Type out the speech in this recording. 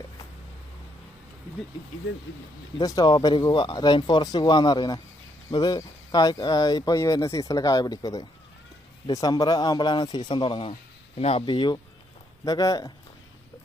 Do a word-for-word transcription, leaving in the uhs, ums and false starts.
ഇത് ഇത് ഇത് strawberry guava, rain forest ഗുവാന്ന് അറിയണേ. ഇത് കായ, ഇപ്പോൾ ഈ വരുന്ന സീസണിൽ കായ പിടിക്കുന്നത്. ഡിസംബർ ആകുമ്പോഴാണ് സീസൺ തുടങ്ങുന്നത്. പിന്നെ അബിയു, ഇതൊക്കെ.